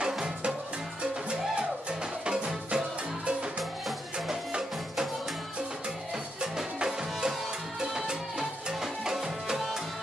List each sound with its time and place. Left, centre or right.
0.0 s music: centre
4.3 s music: centre
6.4 s music: centre